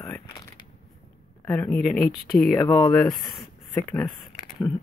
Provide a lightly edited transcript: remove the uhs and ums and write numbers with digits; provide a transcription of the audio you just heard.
I don't need an HT of all this sickness.